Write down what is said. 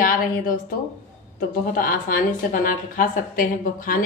आ रही है दोस्तों, तो बहुत आसानी से बना के खा सकते हैं। वो खाने।